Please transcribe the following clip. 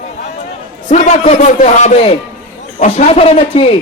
দুর্ভাগ্য বলতে হবে, অসাধারণ একটি।